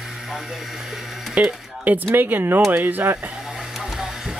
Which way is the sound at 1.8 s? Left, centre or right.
Right.